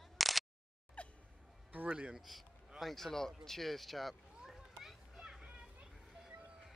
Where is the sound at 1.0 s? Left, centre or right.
Left.